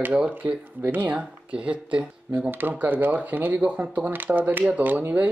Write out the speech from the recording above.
Cargador que venía, que es este, me compré un cargador genérico junto con esta batería, todo en eBay.